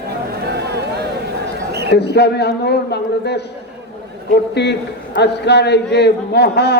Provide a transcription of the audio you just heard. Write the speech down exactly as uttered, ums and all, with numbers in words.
ইসলামী আন্দোলন বাংলাদেশ কর্তৃক আজকাল এই যে মহা।